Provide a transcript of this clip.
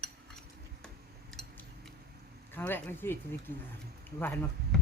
ครั้งแรกในชีวิตที่ได้กินหวานมาก